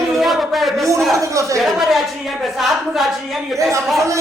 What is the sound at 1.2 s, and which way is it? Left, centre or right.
Speech, right.